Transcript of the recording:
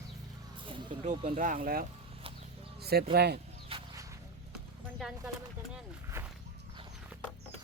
เป็นรูปเป็นร่างแล้ว เซตแรก มันดันกันแล้วมันจะแน่น